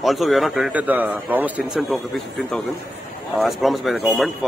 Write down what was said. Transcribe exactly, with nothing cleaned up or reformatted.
Also, we are not credited the promised incentive of rupees fifteen thousand uh, as promised by the government. For